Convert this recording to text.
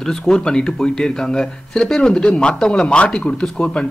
Score பண்ணிட்டு போயிட்டே இருக்காங்க. சில பேர் வந்துட்டு மற்றவங்கள மாட்டி கொடுத்து ஸ்கோர் பண்ணிட்டு.